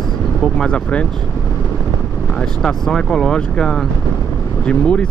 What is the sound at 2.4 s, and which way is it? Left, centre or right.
Speech, centre.